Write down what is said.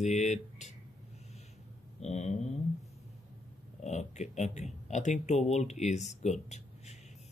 It. Okay, I think 2 volt is good.